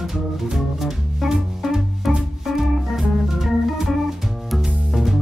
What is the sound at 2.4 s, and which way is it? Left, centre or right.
Organ, centre.